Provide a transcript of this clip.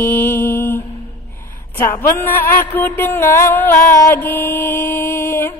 Tak pernah aku dengar lagi.